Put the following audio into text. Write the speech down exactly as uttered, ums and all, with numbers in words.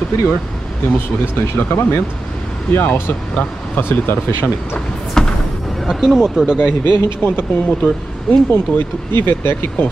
Superior, temos o restante do acabamento e a alça para facilitar o fechamento. Aqui no motor do H R V a gente conta com um motor um ponto oito i V TEC com